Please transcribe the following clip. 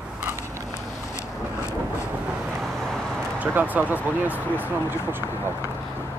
Czekam cały czas, bo nie wiem, z której strony będzie pociąg jechał.